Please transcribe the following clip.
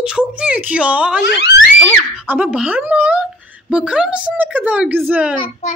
Çok büyük ya. Anne, ama bağırma. Bakar mısın ne kadar güzel. Bak.